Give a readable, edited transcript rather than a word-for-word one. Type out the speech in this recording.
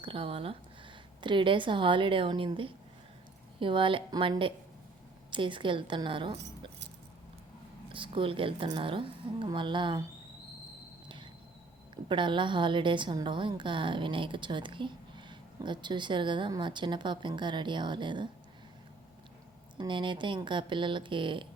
రావాలా. 3 days holiday ఉన్నింది. ఇవాళ మండే తీసుకెళ్తున్నారు, స్కూల్కి వెళ్తున్నారు. ఇంకా మళ్ళా ఇప్పుడల్లా హాలిడేస్ ఉండవు ఇంకా వినాయక చవితికి. ఇంకా చూశారు కదా, మా చిన్న పాప ఇంకా రెడీ అవ్వలేదు. నేనైతే ఇంకా పిల్లలకి.